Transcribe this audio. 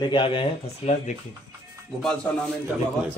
लेके आ गए हैं फर्स्ट क्लास। देखिए गोपाल शाह नाम है इनका बाबा।